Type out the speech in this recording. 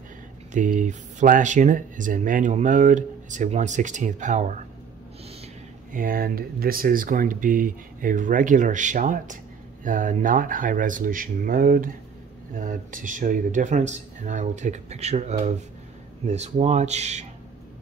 The flash unit is in manual mode. It's at 1/16 power. And this is going to be a regular shot, not high resolution mode, to show you the difference. And I will take a picture of this watch.